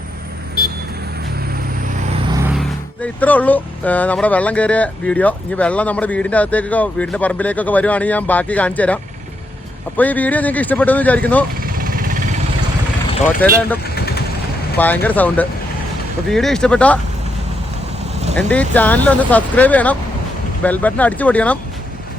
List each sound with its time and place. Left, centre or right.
2.3 s speech: centre
10.0 s speech: centre
11.6 s vehicle: right
13.4 s speech: centre
13.9 s vehicle: left
14.8 s speech: centre
18.3 s speech: centre